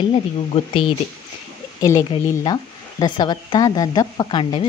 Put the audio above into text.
ಎಲ್ಲರಿಗೂ ಗೊತ್ತೇ ಇದೆ. ಎಲೆಗಳಿಲ್ಲ, ರಸವತ್ತಾದ ದಪ್ಪ ಕಾಂಡವಿರುತ್ತದೆ.